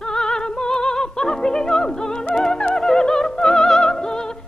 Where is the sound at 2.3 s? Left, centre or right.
Centre.